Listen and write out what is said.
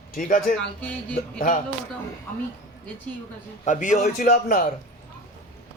ঠিক আছে। কালকে যে এটা হ্যাঁ। হলো, ওটা আমি গেছি ওর কাছে। আর বিয়ে হয়েছিল আপনার?